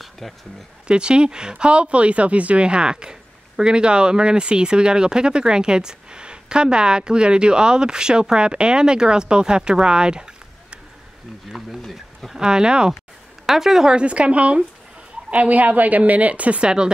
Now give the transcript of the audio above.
She texted me. Did she? Yep. Hopefully Sophie's doing hack. We're going to go and we're going to see. So we got to go pick up the grandkids, come back. We got to do all the show prep, and the girls both have to ride. Jeez, you're busy. I know. After the horses come home and we have like a minute to settle